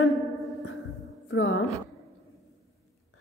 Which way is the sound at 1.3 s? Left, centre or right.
Left.